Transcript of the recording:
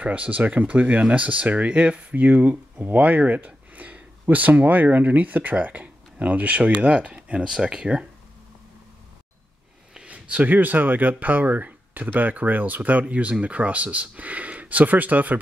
Crosses are completely unnecessary if you wire it with some wire underneath the track. And I'll just show you that in a sec here. So here's how I got power to the back rails without using the crosses. So first off, I